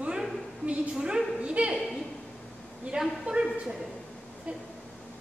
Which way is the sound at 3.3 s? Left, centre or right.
Right.